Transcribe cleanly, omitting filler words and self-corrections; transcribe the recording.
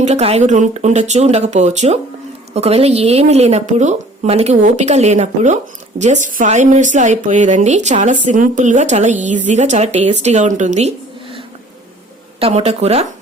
ఇంట్లో కాయగూరలు ఉండొచ్చు, ఉండకపోవచ్చు. ఒకవేళ ఏమి లేనప్పుడు, మనకి ఓపిక లేనప్పుడు జస్ట్ 5 మినిట్స్లో అయిపోయేదండి. చాలా సింపుల్గా, చాలా ఈజీగా, చాలా టేస్టీగా ఉంటుంది టమోటా కూర.